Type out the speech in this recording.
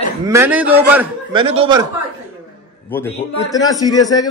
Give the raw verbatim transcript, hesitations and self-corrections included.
मैंने दो बार मैंने दो बार वो देखो इतना सीरियस है कि।